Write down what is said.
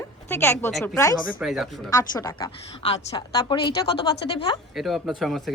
থেকে 1 বছর। প্রাইস? হবে প্রাইস 800 টাকা। 800 টাকা। আচ্ছা, তারপরে এইটা কত বাচ্চাদের ভাই? এটাও আপনার 6 মাস থেকে।